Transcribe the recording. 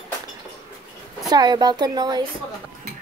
Sorry about the noise.